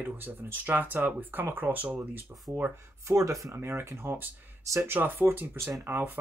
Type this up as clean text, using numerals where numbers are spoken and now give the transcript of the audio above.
Idaho 7 and Strata. We've come across all of these before. 4 different American hops. Citra, 14% alpha.